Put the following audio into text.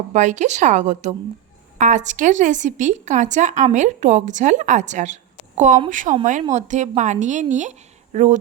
সবাইকে স্বাগতম। আজকের রেসিপি কাঁচা আমের টক ঝাল আচার। কম সময়ের মধ্যে বানিয়ে নিয়ে রোদ।